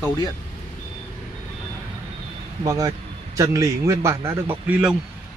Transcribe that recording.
Cầu điện. Và trần lỉ nguyên bản đã được bọc ni lông.